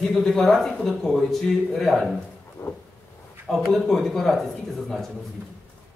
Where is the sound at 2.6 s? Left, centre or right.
Left.